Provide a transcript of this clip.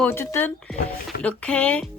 어쨌든 이렇게.